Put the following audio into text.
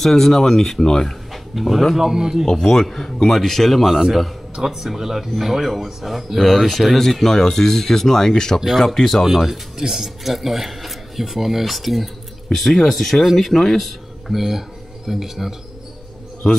Sind aber nicht neu, oder? Nur die. Obwohl, guck mal die Schelle mal an da. Trotzdem relativ neu aus, ja. Ja, die Schelle sieht neu aus. Die ist jetzt nur eingestoppt. Ich glaube, die ist auch neu. Die ist nicht neu. Hier vorne ist das Ding. Bist du sicher, dass die Schelle nicht neu ist? Nee, denke ich nicht. So.